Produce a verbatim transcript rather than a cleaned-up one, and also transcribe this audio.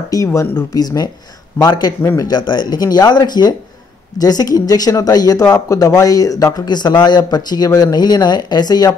Forty one rupees में market में मिल जाता है। लेकिन याद रखिए, जैसे कि इंजेक्शन होता है, ये तो आपको दवाई डॉक्टर की सलाह या पर्ची के बगैर नहीं लेना है। ऐसे ही आप।